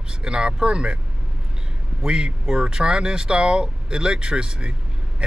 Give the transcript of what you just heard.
In our permit. We were trying to install electricity, and